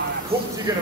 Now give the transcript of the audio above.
Cooked, you're going to.